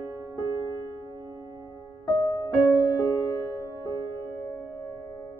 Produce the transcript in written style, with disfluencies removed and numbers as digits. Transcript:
(no speech)